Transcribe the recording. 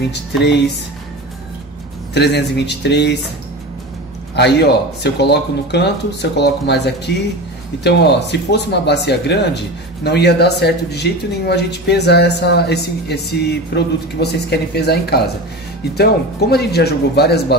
323, 323. Aí, ó, se eu coloco no canto, se eu coloco mais aqui. Então, ó, se fosse uma bacia grande, não ia dar certo de jeito nenhum a gente pesar esse produto que vocês querem pesar em casa. Então, como a gente já jogou várias